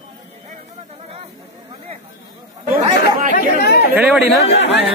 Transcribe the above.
खेळेवाडी ना?